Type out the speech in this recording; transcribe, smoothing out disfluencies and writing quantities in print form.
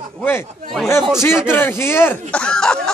Wait, we have children here.